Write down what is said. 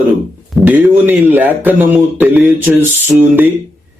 దేవుని లేఖనము తెలియచేస్తుంది.